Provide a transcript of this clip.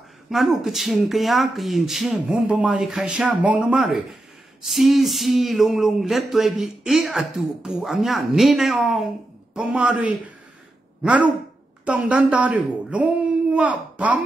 ငါတို့ ကချင် ကယား ကရင် ချင်း မွန် ဗမာ ရခိုင် ရှမ်း မောင်နှမတွေ စည်းစည်းလုံးလုံး လက်တွဲပြီး အေးအတူပူအမျှ နေနိုင်အောင် ဗမာတွေ ငါတို့ တောင်တန်းသားတွေကို လုံးဝ ဘာ